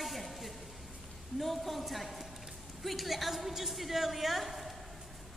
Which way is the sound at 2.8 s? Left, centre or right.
Centre.